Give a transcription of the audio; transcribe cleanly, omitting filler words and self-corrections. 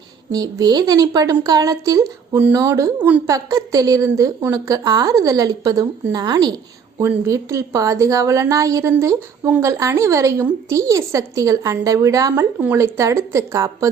நீ வேதனைப்படும் காலத்தில் உன்னோடு உன் பக்கத்திலிருந்து உனக்கு ஆறுதல் அளிப்பதும் நானே. உன் வீட்டில் பாதுகாவலனாயிருந்து உங்கள் அனைவரையும் தீய சக்திகள் அண்டவிடாமல் உங்களை தடுத்து காப்பதும்.